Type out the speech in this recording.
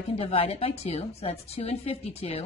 I can divide it by 2, so that's 2 and 52.